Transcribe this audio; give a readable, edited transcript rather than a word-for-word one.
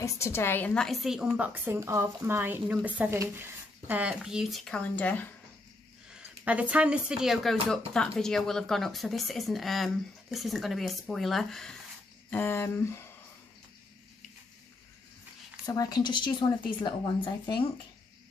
Is today, and that is the unboxing of my No7 beauty calendar. By the time this video goes up, that video will have gone up, so this isn't going to be a spoiler. So I can just use one of these little ones, I think.